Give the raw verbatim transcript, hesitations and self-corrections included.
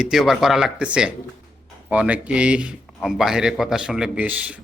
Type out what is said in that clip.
দ্বিতীয়বার করা লাগতেছে। অনেকেই বাইরে কথা শুনলে বেশ।